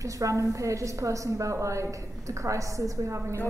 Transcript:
Just random pages posting about like the crises we're having in